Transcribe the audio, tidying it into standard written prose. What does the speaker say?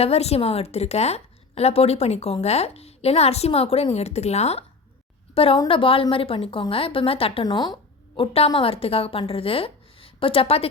ஜவ்வரிசி மாவு எடுத்திருக்கேன். நல்லா பொடி பண்ணிக்கோங்க. இல்லைன்னா அரிசி மாவு கூட நீங்கள் எடுத்துக்கலாம். இப்போ ரவுண்டாக பால் மாதிரி பண்ணிக்கோங்க. இப்போ மாதிரி தட்டணும், ஒட்டாமல் வரத்துக்காக பண்ணுறது. இப்போ சப்பாத்தி.